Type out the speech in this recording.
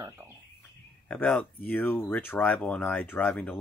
How about you, Rich Reibel, and I driving to